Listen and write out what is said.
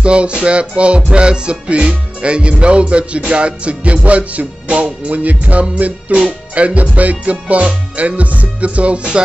So sample recipe, and you know that you got to get what you want when you're coming through, and you bake a bump and the sick.